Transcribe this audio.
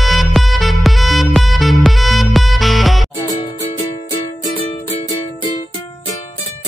(no speech)